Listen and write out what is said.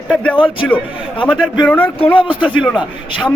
একটা দেওয়াল ছিল, আমাদের বেরোনোর কোনো অবস্থা ছিল না। সামনে।